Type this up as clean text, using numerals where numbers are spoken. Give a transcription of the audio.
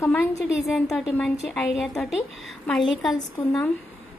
ఒక మంచి డిజైన్ తోటి, మంచి ఐడియా తోటి మళ్ళీ కలుసుకుందాం.